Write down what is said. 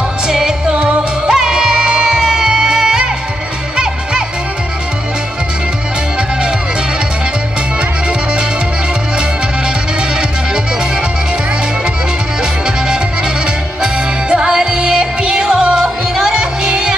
Момчето. Хей! Хей, хей! Дали е пило вино, ракия?